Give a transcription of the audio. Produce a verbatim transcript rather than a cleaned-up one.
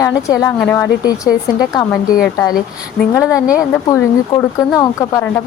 ചില അംഗനവാടി ടീച്ചേഴ്സിന്റെ കമൻറ്റ് കേട്ടാൽ. നിങ്ങൾ തന്നെ എന്ത് പുഴുങ്ങി കൊടുക്കുന്നൊക്കെ പറയണ്ട.